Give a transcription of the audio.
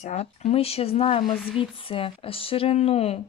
Ми ще знаємо звідси ширину.